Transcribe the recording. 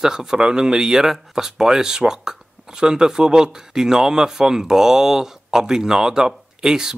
Verhouding met die Here was baie swak. Ons vind byvoorbeeld die name van Baal, Abinadab,